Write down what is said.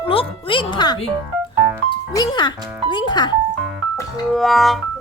ลุกวิ่งค่ะ วิ่ง วิ่งค่ะ วิ่งค่ะ